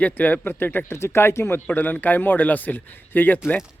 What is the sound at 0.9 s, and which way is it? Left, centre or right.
Speech, left.